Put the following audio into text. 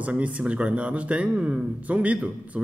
Em cima de 40 anos tem zumbido.